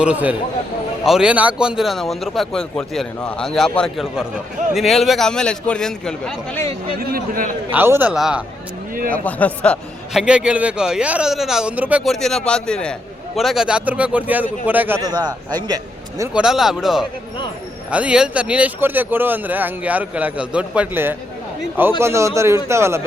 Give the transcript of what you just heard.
ಅವರು ಸೇರಿ ಅವ್ರು ಏನು ಹಾಕೊಂತೀರ, ನಾವು 1 ರೂಪಾಯಿ ಕೊಡ್ತೀಯ ನೀನು? ಹಂಗೆ ವ್ಯಾಪಾರ ಕೇಳಬಾರ್ದು. ನೀನು ಹೇಳ್ಬೇಕು, ಆಮೇಲೆ ಎಷ್ಟು ಕೊಡ್ತೀಯ ಅಂತ ಕೇಳಬೇಕು. ಹೌದಲ್ಲ? ವ್ಯಾಪಾರ ಹಂಗೆ ಕೇಳಬೇಕು. ಯಾರಾದ್ರೆ ನಾ 1 ರೂಪಾಯಿ ಕೊಡ್ತೀನಪ್ಪ ಅಂತೀನಿ, ಕೊಡಕ್ಕಾತ? 10 ರೂಪಾಯಿ ಕೊಡ್ತೀಯ, ಅದು ಕೊಡಕ್ಕಾಗ್ತದ? ಹಂಗೆ ನೀನು ಕೊಡಲ್ಲ ಬಿಡು. ಅದು ಹೇಳ್ತಾರೆ, ನೀನು ಎಷ್ಟು ಕೊಡ್ತೀಯ ಕೊಡು ಅಂದರೆ. ಹಂಗೆ ಯಾರು ಕೇಳಕ್ಕಲ್ಲ. ದೊಡ್ಡ ಪಟ್ಲಿ ಅವಕ್ಕೊಂದು ಒಂಥರ ಇರ್ತಾವಲ್ಲ.